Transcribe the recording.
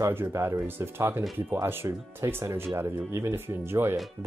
Charge your batteries if talking to people actually takes energy out of you, even if you enjoy it.